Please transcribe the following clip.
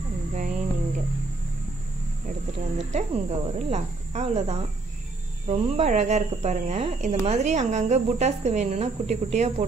Again இங்கே எடுத்துகிட்டு வந்துட்டு இங்கே ஒரு லாக், அவ்வளோதான். ரொம்ப அழகாக இருக்குது பாருங்கள். இந்த மாதிரி அங்கங்கே புட்டாஸ்க்கு வேணும்னா குட்டி குட்டியாக போட்டு.